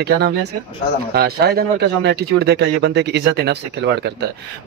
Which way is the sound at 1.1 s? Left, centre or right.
Right.